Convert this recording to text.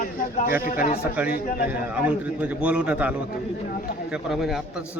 या ठिकाणी सकाळी आमंत्रित म्हणजे बोलवण्यात आलं होतं. त्याप्रमाणे आत्ताच.